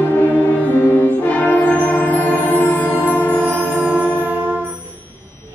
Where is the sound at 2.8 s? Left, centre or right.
Right.